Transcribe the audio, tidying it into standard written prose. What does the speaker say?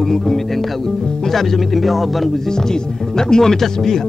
Muɗum miɗen kawri. Ɗum saabi so miɗen mbiya o bandu justice. Ngaɗumomi tasbiha.